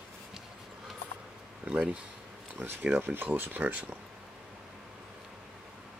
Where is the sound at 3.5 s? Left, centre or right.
Right.